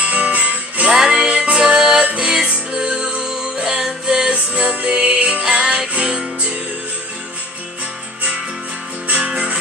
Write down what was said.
Planet Earth is blue, and there's nothing I can do.